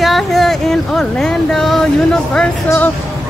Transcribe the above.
Out here in Orlando, Universal.